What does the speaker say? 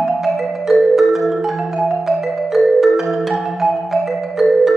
(no speech)